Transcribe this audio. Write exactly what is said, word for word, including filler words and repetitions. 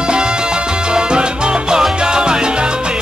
Todo el mundo ya bailando.